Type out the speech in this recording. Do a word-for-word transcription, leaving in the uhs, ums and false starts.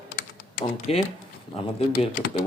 অঙ্কে আমাদের বের করতে।